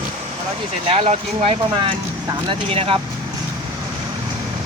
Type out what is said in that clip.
พอเราฉีดเสร็จแล้วเราทิ้งไว้ประมาณ 3 นาทีนะครับ